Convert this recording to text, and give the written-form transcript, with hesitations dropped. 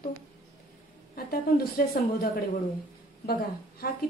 आता आपण दुसऱ्या संबोधाकडे वळू. बघा, हा किती